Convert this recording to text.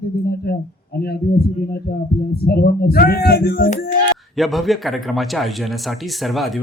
दिनाच्या आणि आदिवासी दिनाच्या आपल्या सर्वांना शुभेच्छा देतो. या भव्य कार्यक्रमाच्या आयोजनासाठी सर्व आदिवासी.